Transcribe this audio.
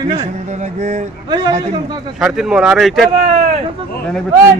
3.5 মণ। আর এইটা?